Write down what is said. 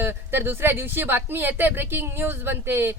तर दुसऱ्या दिवशी बातमी येते, ब्रेकिंग न्यूज बनते.